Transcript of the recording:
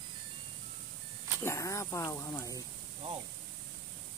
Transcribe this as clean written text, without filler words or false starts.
Ngapa hama e? Oh.